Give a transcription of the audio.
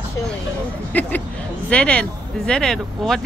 Chili. Zeden, Zeden, what